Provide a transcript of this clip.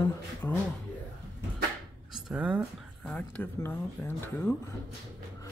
Oh, is that active knob and tube?